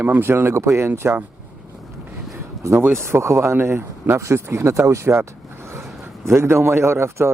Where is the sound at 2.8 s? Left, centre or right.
Right.